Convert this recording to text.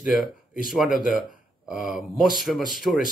Is one of the most famous tourist.